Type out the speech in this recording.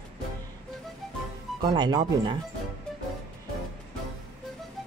ก็หลายรอบอยู่นะ